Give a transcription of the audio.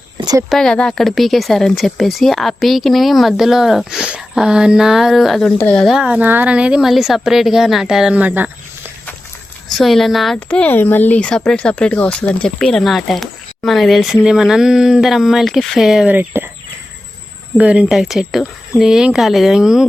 చెప్పా కదా అక్కడ పీకేశారని చెప్పేసి, ఆ పీకినవి మధ్యలో నారు అది ఉంటుంది కదా, ఆ నారు అనేది మళ్ళీ సపరేట్గా నాటారనమాట. సో ఇలా నాటితే మళ్ళీ సపరేట్ సపరేట్గా వస్తుందని చెప్పి ఇలా నాటారు. మనకు తెలిసింది మనందరి అమ్మాయిలకి ఫేవరెట్ గోరింటాకు చెట్టు. ఏం కాలేదు.